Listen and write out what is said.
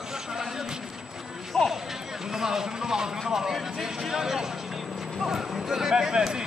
Secondo palo, secondo palo, secondo palo. Peppe, sì.